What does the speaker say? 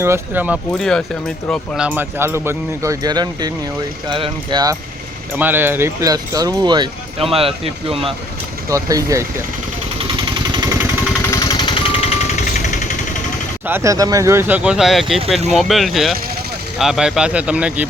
વસ્તુ એમાં પૂરી હશે મિત્રો, પણ આમાં ચાલુ બંધની કોઈ ગેરંટી નહીં હોય, કારણ કે આ તમારે રિપ્લેસ કરવું હોય તમારા સીપીયુમાં તો થઈ જાય છે. સાથે તમે જોઈ શકો છો, આ કીપેડ મોબાઈલ છે. આ ભાઈ પાસે તમને.